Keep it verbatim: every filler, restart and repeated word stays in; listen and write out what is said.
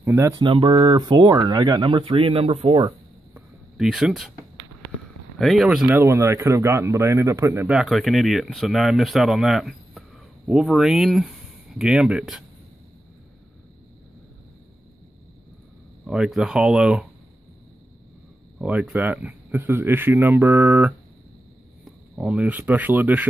And that's number four. I got number three and number four. Decent. I think there was another one that I could have gotten, but I ended up putting it back like an idiot. So now I missed out on that. Wolverine Gambit. I like the holo. I like that. This is issue number, all new special edition.